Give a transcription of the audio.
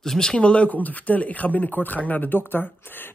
Dus misschien wel leuk om te vertellen, ik ga binnenkort naar de dokter.